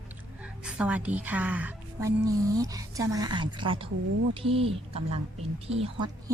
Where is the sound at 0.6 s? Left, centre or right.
Centre.